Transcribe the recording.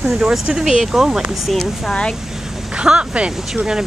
Open the doors to the vehicle and let you see inside. I'm confident that you are going to